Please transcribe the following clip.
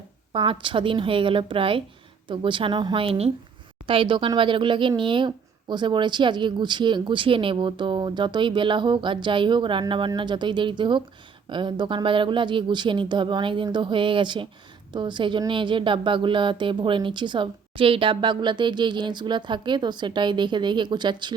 5-6 দিন হয়ে গেল প্রায়, তো গোছানো হয়নি। তাই দোকান বাজারগুলোকে নিয়ে বসে পড়েছি, আজকে গুছিয়ে গুছিয়ে নেব। তো যতই বেলা হোক আর যাই হোক, রান্না বান্না যতই দেরিতে হোক, দোকান বাজারগুলো আজকে গুছিয়ে নিতে হবে, অনেক দিন তো হয়ে গেছে। তো সেই জন্যে এই যে ডাব্বাগুলোতে ভরে নিচ্ছি সব, যেই ডাব্বাগুলোতে যেই জিনিসগুলো থাকে তো সেটাই দেখে দেখে গুছাচ্ছি।